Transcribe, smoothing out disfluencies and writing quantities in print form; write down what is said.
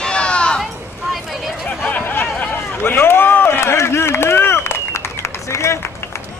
Hi, my name is Bueno, yeah. Sigue.